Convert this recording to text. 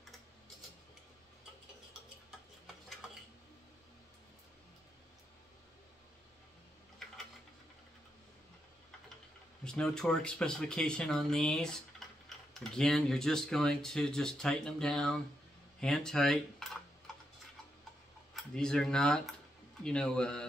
There's no torque specification on these. Again, you're just going to just tighten them down, hand tight. These are not, you know,